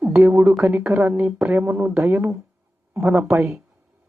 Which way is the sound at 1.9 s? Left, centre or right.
Right.